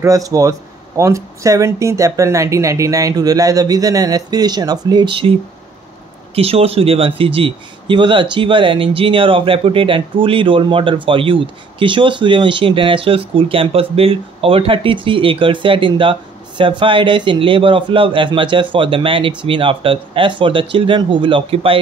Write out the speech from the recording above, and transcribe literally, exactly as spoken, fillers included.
Trust was on seventeenth April nineteen ninety-nine to realize the vision and aspiration of late Shri Kishore Suryavanshi ji. He was an achiever and engineer of reputed and truly role model for youth. Kishore Suryavanshi International School campus built over thirty-three acres set in the sapphires in labor of love as much as for the man it's been after as for the children who will occupy.